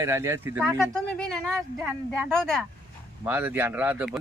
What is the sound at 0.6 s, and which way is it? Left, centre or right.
Speech, centre.